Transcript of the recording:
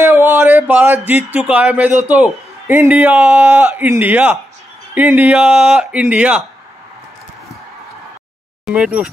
और ये भारत जीत चुका है मेरे दोस्तों। India India India India. मेरे दोस्तों।